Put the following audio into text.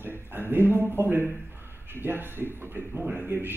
Un énorme problème. Je veux dire, c'est complètement la gabegie.